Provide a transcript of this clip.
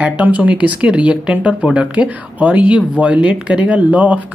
Atoms होंगे किसके, reactant और प्रोडक्ट के, और ये वॉयलेट करेगा लॉ ऑफ।